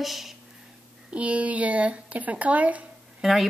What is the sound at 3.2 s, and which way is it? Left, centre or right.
Speech, centre.